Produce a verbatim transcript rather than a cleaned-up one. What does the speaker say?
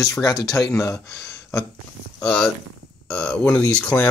Just forgot to tighten the uh, uh, uh, one of these clamps.